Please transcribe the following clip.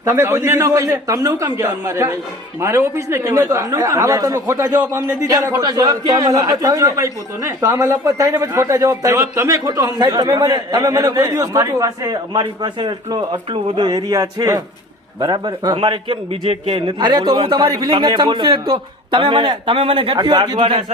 તમે કોઈ દી કીધું અમને? તમને હું કામ કહેવાનું મારે ભાઈ? મારે ઓફિસ ને કહેવાનું, એમને તો તમને હું કામ કહેવાનું? આવા તમે ખોટા જવાબ અમને દીધા રાખો કેમ ખોટા જવાબ ક્યાં? તો આમાં લપત થાય ને. સાચો જવાબ આપ્યો તો ને. તો આમાં લપત થાય ને પછી ખોટા જવાબ થાય. જવાબ તમે ખોટો સમજો. સાહેબ, તમે મને કોઈ દિવસ ખોટું અમારી પાસે આટલો બધો એરિયા છે, બરાબર? અમારે કેમ બીજે ક્યાંય નથી અરે તો હું બોલવાનું? તમારી ફિલિંગ નથી સમજી શકતો. તમે મને કેટલી વાર કીધું સાહેબ.